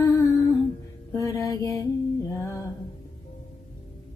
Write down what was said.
But I get up.